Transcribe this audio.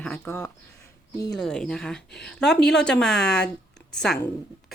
นะคะก็ นี่เลยนะคะ รอบนี้เราจะมา สั่ง